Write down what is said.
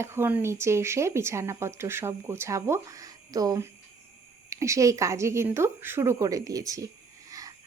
এখন নিচে এসে বিছানাপত্র সব গোছাবো, তো সেই কাজই কিন্তু শুরু করে দিয়েছি।